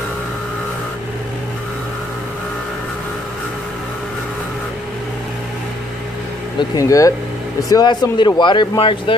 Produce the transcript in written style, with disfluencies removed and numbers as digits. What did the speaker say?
Looking good. It still has some little water marks there.